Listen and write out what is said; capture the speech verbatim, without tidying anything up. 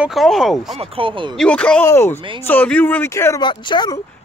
A co-host. I'm a co-host. You a co-host. So if you really cared about the channel,